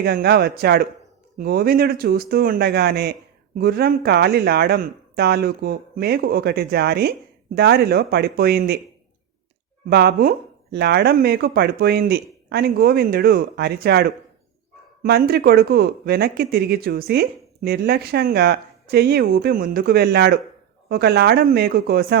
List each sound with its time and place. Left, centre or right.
0.0 s speech: right
9.9 s speech: right